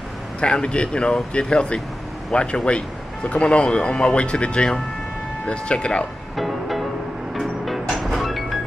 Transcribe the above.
Time to get healthy. Watch your weight. So come along on my way to the gym. Let's check it out.